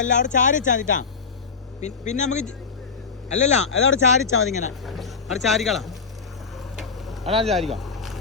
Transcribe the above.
അല്ല, അവിടെ ചാരി വെച്ചാൽ മതിട്ടാ. പിന്നെ നമുക്ക് അല്ലല്ല, അതവിടെ ചാരിച്ചാൽ മതി. ഇങ്ങനെ അവിടെ ചാരിക്കളാം, അവിടെ ചാരിക്കോ.